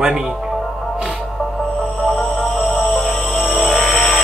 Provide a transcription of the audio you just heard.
Money.